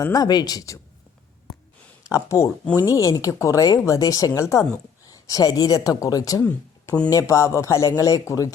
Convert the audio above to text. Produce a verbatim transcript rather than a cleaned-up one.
അപേക്ഷിച്ചു. അപ്പോൾ മുനി എനിക്ക് കുറേ ഉപദേശങ്ങൾ തന്നു. ശരീരത്തെക്കുറിച്ചും പുണ്യപാപ ഫലങ്ങളെക്കുറിച്ചും.